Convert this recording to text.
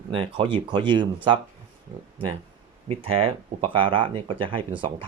นะขอหยิบขอยืมทรัพย์ นะมิตรแท้อุปการะเนี่ยก็จะให้เป็น2เท่า